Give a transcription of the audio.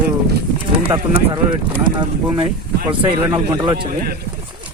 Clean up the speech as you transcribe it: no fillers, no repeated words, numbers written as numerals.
భూమి తక్కువ ఉందని సర్వే పెట్టుకున్నా. నా భూమి కొలిస్తే 24 గుంటలు వచ్చింది.